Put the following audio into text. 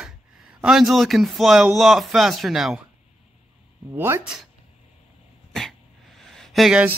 Ironzilla can fly a lot faster now. What? Hey guys,